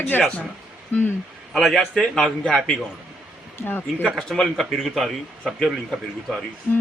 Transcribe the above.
చేస్తున్నా. అలా చేస్తే నాకు ఇంకా హ్యాపీగా ఉంటుంది. ఇంకా కస్టమర్లు ఇంకా పెరుగుతారు, సబ్స్క్రైబర్లు ఇంకా పెరుగుతారు.